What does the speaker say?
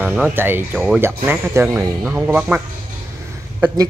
Nó chày chụa dập nát hết trơn này, nó không có bắt mắt. Ít nhất.